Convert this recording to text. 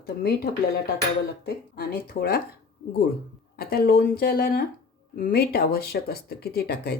तर मीठ आपल्याला टाकावं लागते आणि थोडा गूळ. आता लोणच्याला ना मीठ आवश्यक असतं, किती टाकायचं.